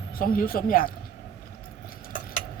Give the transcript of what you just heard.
สมหิวสมอยาก